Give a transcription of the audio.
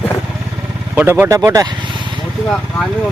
പോട്ടെ പോട്ടെ പോട്ടെ.